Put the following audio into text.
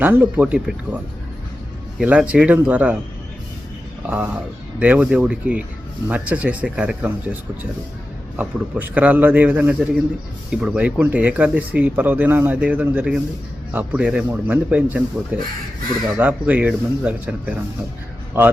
దానిలో పోటీ పెట్టుకోవాలి. ఇలా చేయడం ద్వారా ఆ దేవదేవుడికి మచ్చ చేసే కార్యక్రమం చేసుకొచ్చారు. అప్పుడు పుష్కరాల్లో అదే విధంగా జరిగింది. ఇప్పుడు వైకుంఠ ఏకాదశి పర్వదినాన అదే విధంగా జరిగింది. అప్పుడు 23 మంది పైన చనిపోతే ఇప్పుడు దాదాపుగా 7 మంది దాకా చనిపోయారు అంటున్నారు.